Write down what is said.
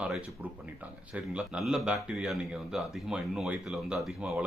ஆராய்ச்சி ப்ரூவ் பண்ணிட்டாங்க. சரிங்களா? நல்ல பாக்டீரியா நீங்க வந்து அதிகமா இன்னும் வயிற்றுல வந்து அதிகமா